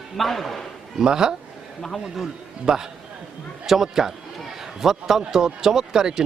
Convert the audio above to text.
মাহমুদুল। মাহমুদুল। বাহ, চমৎকার, অত্যন্ত চমৎকার একটি।